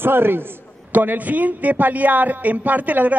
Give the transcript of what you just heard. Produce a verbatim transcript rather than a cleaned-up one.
Sarris. Con el fin de paliar en parte las